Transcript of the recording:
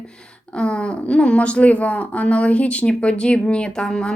Ну, можливо, аналогічні, подібні там.